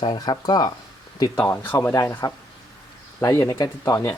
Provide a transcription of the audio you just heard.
ใจนะครับ ก็ติดต่อเข้ามาได้นะครับ รายละเอียดในการติดต่อเนี่ย